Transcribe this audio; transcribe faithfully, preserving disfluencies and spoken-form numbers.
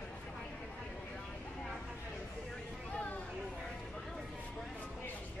People died in Syrian civil war. The violence is spreading.